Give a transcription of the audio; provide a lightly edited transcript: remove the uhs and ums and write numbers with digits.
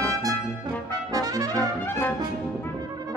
(no speech)